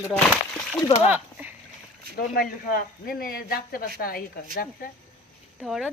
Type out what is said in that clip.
বন্ধুরা, উরি বাবা, দৌড় মারলু সব। নে নে, যাচ্ছে বাচ্চা, ইয়ে কর, যাচ্ছে। ধরো।